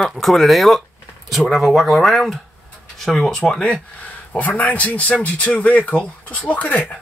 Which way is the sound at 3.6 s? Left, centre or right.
Left.